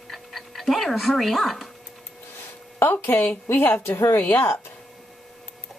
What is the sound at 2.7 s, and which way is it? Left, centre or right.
A woman's voice, left.